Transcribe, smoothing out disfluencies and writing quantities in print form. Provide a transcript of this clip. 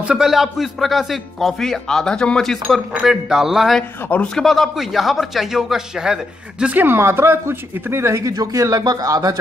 सबसे पहले आपको इस प्रकार से कॉफी आधा चम्मच इस पर पे डालना है और उसके बाद आपको यहाँ पर चाहिए होगा शहद, जिसकी मात्रा कुछ इतनी रहेगी जो कि है लगभग आधा।